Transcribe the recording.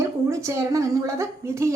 കൂടിച്ചേരണം എന്നുള്ളത് വിധി.